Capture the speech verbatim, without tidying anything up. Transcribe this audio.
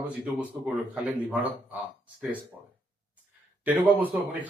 যিটো বস্তু খালে লিভাৰত ষ্ট্ৰেছ পৰে, তেনেকুৱা বস্তু আপুনি।